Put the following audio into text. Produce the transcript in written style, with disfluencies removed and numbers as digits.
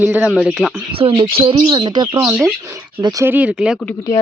ஈல்டை நம்ம எடுக்கலாம். ஸோ இந்த செரி வந்துட்டு அப்புறம் வந்து இந்த செரி இருக்குல்ல, குட்டி குட்டியாக.